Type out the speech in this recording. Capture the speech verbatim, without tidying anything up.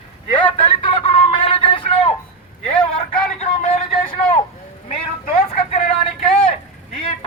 ఏ దళితులకు నువ్వు మేలు చేసినావు? ఏ వర్గానికి నువ్వు మేలు చేసినావు? మీరు దోసుక తినడానికే ఈ.